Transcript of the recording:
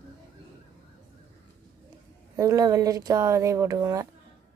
அதுக்குள்ளே வெள்ளரிக்காய் விதையை போட்டுக்கோங்க.